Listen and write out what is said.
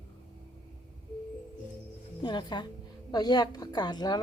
นี่นะคะ เราแยกผักกาดแล้ว